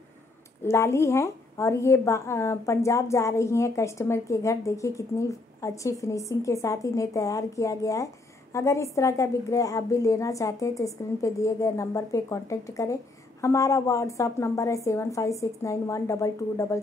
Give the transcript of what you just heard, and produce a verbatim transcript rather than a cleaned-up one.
लाली हैं और ये पंजाब जा रही हैं कस्टमर के घर। देखिए कितनी अच्छी फिनिशिंग के साथ इन्हें तैयार किया गया है। अगर इस तरह का विग्रह आप भी लेना चाहते हैं तो स्क्रीन पे दिए गए नंबर पे कांटेक्ट करें। हमारा व्हाट्सअप नंबर है seven five six nine one double two double.